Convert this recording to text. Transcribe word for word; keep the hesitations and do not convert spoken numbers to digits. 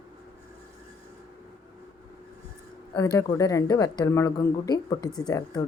അതിന്റെ കൂടെ രണ്ട് വറ്റൽമുളകും കൂടി പൊട്ടിച്ച് ചേർത്ത്.